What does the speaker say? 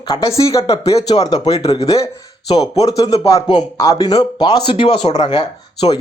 கடைசி கட்ட பேச்சுவார்த்தை போயிட்டு இருக்குது. ஸோ பொறுத்திருந்து பார்ப்போம் அப்படின்னு பாசிட்டிவாக சொல்கிறாங்க. ஸோ.